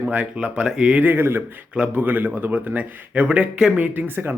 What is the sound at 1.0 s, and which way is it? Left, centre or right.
Speech, right.